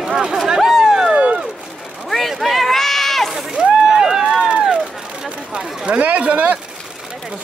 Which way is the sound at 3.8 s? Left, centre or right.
Centre.